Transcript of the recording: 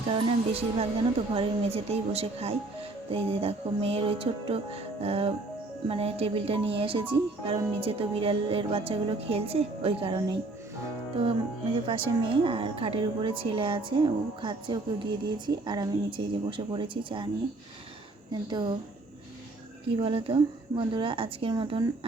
কারণে আমি বেশিরভাগ জানো তো ঘরের মেঝেতেই বসে খাই। তো এই যে দেখো মেয়ের ওই ছোট্ট মানে টেবিলটা নিয়ে এসেছি, কারণ নিচে তো বিড়ালের বাচ্চাগুলো খেলছে, ওই কারণেই। তো এই যে পাশে মেয়ে আর খাটের উপরে ছেলে আছে, ও খাচ্ছে, ওকেও দিয়ে দিয়েছি। আর আমি নিচেই যে বসে পড়েছি চা নিয়ে। তো কী বলো তো বন্ধুরা, আজকের মতন।